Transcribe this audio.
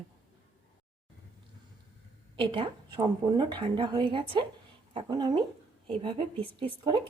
এটা সম্পূর্ণ ঠান্ডা হয়ে গেছে। এখন আমি এইভাবে পিস পিস করে।